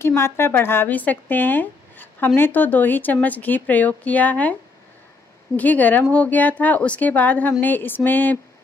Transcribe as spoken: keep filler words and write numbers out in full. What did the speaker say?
की मात्रा बढ़ा भी सकते हैं। हमने तो दो ही चम्मच घी प्रयोग किया है। घी गरम हो गया था, उसके बाद हमने इसमें।